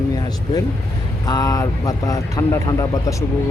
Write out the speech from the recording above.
নিয়ে আসবেন আর বাতাস, ঠান্ডা ঠান্ডা বাতাস উপভোগ।